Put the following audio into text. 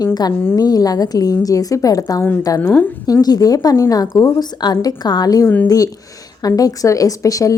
ఇంక అన్నీ ఇలాగ క్లీన్ చేసి పెడతా ఉంటాను. ఇంక ఇదే పని నాకు. అంటే ఖాళీ ఉంది అంటే ఎస్పెషల్లీ.